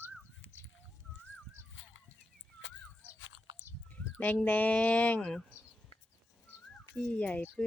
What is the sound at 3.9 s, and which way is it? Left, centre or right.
Speech, left.